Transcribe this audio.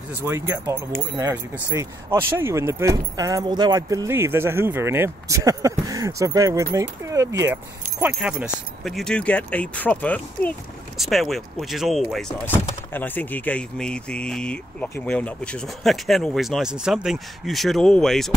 As well, you can get a bottle of water in there, as you can see. I'll show you in the boot, although I believe there's a Hoover in here, so bear with me. Yeah, quite cavernous, but you do get a proper spare wheel, which is always nice. And I think he gave me the locking wheel nut, which is again always nice, and something you should always,